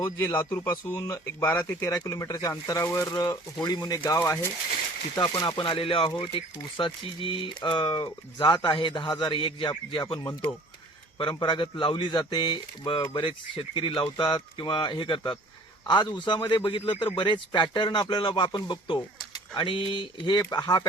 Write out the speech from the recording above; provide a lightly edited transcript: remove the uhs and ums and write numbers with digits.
जे लातूरपासून एक 12 ते 13 किलोमीटरच्या अंतरावर होळी म्हणून एक गाव आहे, तिथं आपण आलेलो आहोत. एक ऊसाची जी जात आहे 10,001, जे आपण म्हणतो, परंपरागत लावली जाते, बरेच शेतकरी लावतात किंवा हे करतात. आज ऊसामध्ये बघितलं तर बरेच पॅटर्न आपल्याला आपण बघतो आणि हा.